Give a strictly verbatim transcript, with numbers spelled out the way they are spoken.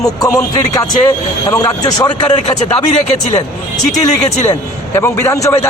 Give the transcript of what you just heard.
মুখ্যমন্ত্রীর কাছে এবং রাজ্য সরকারের কাছে দাবি রেখেছিলেন, চিঠি লিখেছিলেন এবং বিধানসভায়।